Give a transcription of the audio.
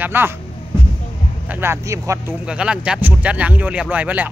ครับเนาะ ทางด้านทีมคอสตูมก็กำลังจัดชุดจัดหยังอยู่เรียบร้อยเบิดแล้ว